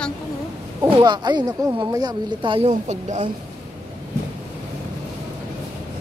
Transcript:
Kangkong, oh. Oo nga, ay nako, mamaya bili tayo pagdaan.